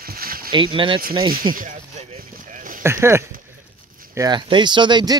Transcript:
8 minutes maybe? Yeah, I'd say maybe 10. Yeah, they did.